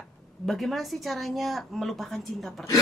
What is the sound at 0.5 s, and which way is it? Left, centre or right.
Speech, centre.